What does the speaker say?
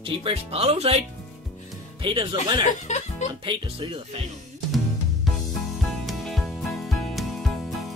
Jeepers, Paulo's out. Pete is the winner, and Pete is through to the final.